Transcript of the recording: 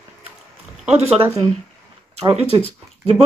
All this other thing, I'll eat it. The bone.